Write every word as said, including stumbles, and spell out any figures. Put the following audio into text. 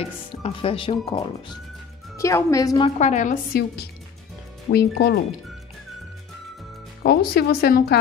A Fashion Colors, que é o mesmo Aquarela Silk, o incolor. Ou se você nunca